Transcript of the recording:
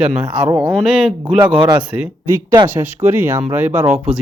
নয়, আরো অনেকগুলা ঘর আছে। দিকটা শেষ করি আমরা এবার অপোজিট।